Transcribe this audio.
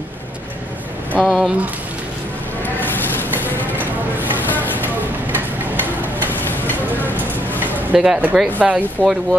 They got the Great Value 40 watt.